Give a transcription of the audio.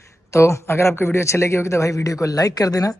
तो अगर आपको वीडियो अच्छी लगी होगी तो भाई वीडियो को लाइक कर देना।